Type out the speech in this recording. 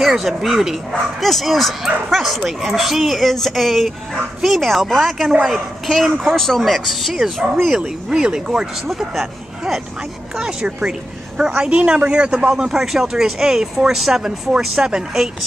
Here's a beauty. This is Preslee, and she is a female black and white Cane Corso mix. She is really, really gorgeous. Look at that head. My gosh, you're pretty. Her ID number here at the Baldwin Park Shelter is A474786.